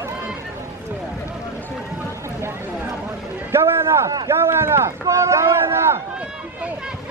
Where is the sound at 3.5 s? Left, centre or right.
Right.